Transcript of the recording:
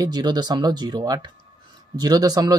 0.08, 0.